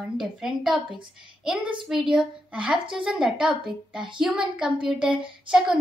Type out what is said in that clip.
On different topics. In this video, I have chosen the topic, the human computer.